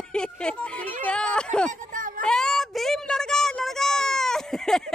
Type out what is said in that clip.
ए भीम लड़ गए, लड़ गए।